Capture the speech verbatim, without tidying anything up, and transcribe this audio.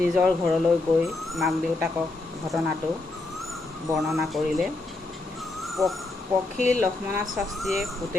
নিজৰ ঘৰলৈ গৈ মাক দেউতাকক ঘটনাটো বৰ্ণনা কৰিলে। পক্ষী লক্ষ্মণাথ শাস্ত্ৰীয়ে।